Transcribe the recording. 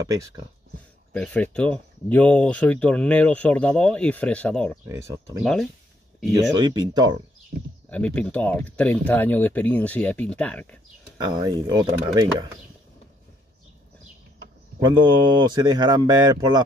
Pesca. Perfecto. Yo soy tornero, soldador y fresador. Exactamente. ¿Vale? Y yo soy pintor. A mi pintor, 30 años de experiencia de pintar. Ay, otra más, venga. ¿Cuándo se dejarán ver por las